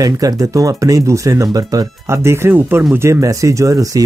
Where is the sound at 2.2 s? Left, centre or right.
Right.